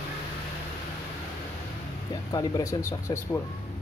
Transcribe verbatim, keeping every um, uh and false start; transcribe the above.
Ya, calibration successful.